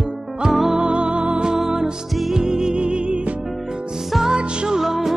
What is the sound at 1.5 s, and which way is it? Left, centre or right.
Music, right.